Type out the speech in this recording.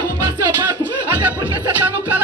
Arrumar seu barco, até porque cê tá no